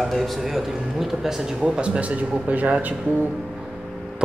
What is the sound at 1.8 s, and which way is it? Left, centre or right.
Speech, right.